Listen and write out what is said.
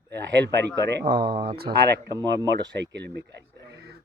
হেল্পারি করে। ও আচ্ছা। আর একটা মোটর সাইকেল মেকারি করে।